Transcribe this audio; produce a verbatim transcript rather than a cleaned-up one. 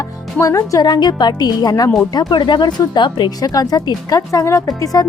मनोज जरांगे पाटील यांना मोठ्या पडद्यावर सुद्धा प्रेक्षकांचा तितकाच चांगला प्रतिसाद.